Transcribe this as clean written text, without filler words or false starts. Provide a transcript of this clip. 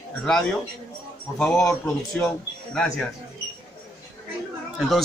El radio, por favor, producción, gracias. Entonces,